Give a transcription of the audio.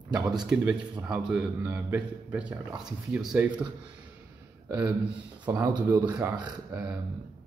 Nou, wat is het kinderwetje van Van Houten? Een wetje uit 1874. Van Houten wilde graag